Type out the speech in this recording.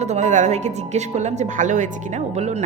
তোমাদের দাদাভাইকে জিজ্ঞেস করলাম যে ভালো হয়েছে কিনা, ও বললো না।